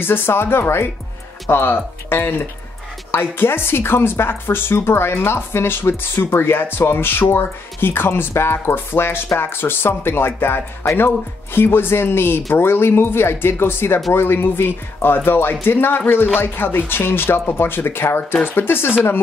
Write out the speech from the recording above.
Saga, right? And I guess he comes back for Super. I am not finished with Super yet, so I'm sure he comes back or flashbacks or something like that. I know he was in the Broly movie. I did go see that Broly movie, though I did not really like how they changed up a bunch of the characters, but this isn't a